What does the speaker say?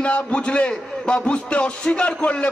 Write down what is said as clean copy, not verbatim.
না বুঝলে বা বুঝতে অস্বীকার করলে।